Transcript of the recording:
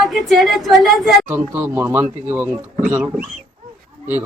ছেড়ে চলে যায়। অত্যন্ত মর্মান্তিক এবং দুঃখজনক এই।